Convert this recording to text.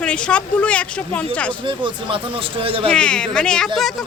সবগুলো 150। প্রথমেই বলছি মাথা নষ্ট হয়ে যাবে। হ্যাঁ, মানে এত এত।